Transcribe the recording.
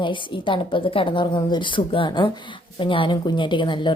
ഈ തണുപ്പത്ത് കിടന്നുറങ്ങുന്നത് ഒരു സുഖമാണ്. അപ്പം ഞാനും കുഞ്ഞാറ്റൊക്കെ നല്ല.